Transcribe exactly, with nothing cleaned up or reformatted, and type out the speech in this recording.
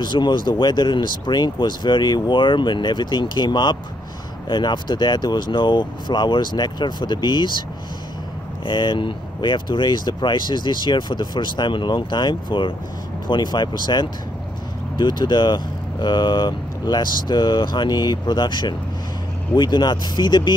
Presume was the weather in the spring was very warm and everything came up, and after that there was no flowers, nectar for the bees, and we have to raise the prices this year for the first time in a long time for twenty-five percent due to the uh, less uh, honey production. We do not feed the bees.